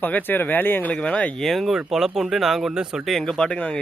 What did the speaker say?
பகச்சேர வேலையும் எங்களுக்கு வேணாம். எங்கள் பொழப்பு உண்டு நாங்கள் உண்டுன்னு சொல்லிட்டு எங்கள் பாட்டுக்கு நாங்கள்.